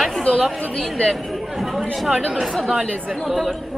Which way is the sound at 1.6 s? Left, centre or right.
Centre.